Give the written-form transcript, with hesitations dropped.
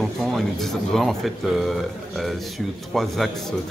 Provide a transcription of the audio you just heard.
Et nous allons en fait sur trois axes.